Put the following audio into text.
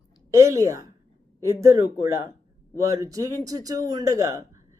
ఏలియా ఇద్దరూ కూడా వారు జీవించుచూ ఉండగా.